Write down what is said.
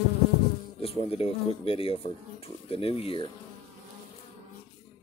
Just wanted to do a quick video for the new year.